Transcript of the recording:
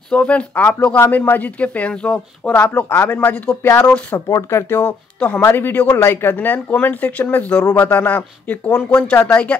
So friends, आप लोग आमिर माजिद के फैंस हो और आप लोग आमिर माजिद को प्यार और सपोर्ट करते हो तो हमारी वीडियो को लाइक कर देना and comment section में ज़रूर बताना कि कौन कौन चाहता है कि।